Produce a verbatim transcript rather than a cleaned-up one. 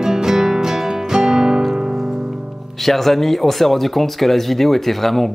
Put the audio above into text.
Chers amis, on s'est rendu compte que la vidéo était vraiment